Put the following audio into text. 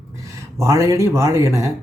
வாழையடி வாழையென.